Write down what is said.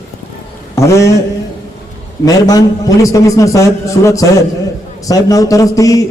હવે મહેરબાન police commissioner સાહેબ, સુરત શહેર સાહેબના તરફથી.